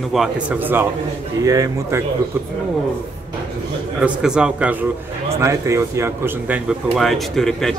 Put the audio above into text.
Тренуватися в зал. І я йому так, ну, розказав, кажу, знаєте, от я кожен день випиваю 4-5.